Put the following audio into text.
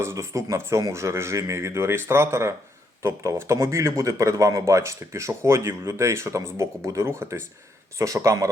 Доступна в цьому вже режимі відеореєстратора. Тобто в автомобілі буде перед вами бачити пішоходів, людей, що там збоку буде рухатись. Все, що камера.